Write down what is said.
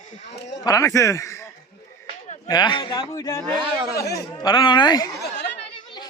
পারা নাকছে? হ্যাঁ, পারা নাই।